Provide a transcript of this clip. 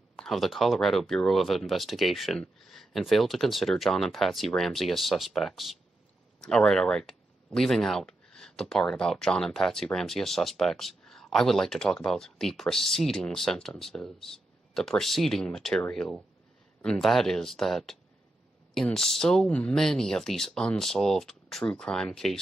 of the Colorado Bureau of Investigation and failed to consider John and Patsy Ramsey as suspects. All right. Leaving out the part about John and Patsy Ramsey as suspects, I would like to talk about the preceding sentences, the preceding material, and that is that in so many of these unsolved true crime cases,